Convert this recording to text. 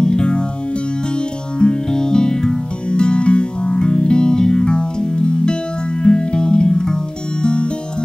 (no speech)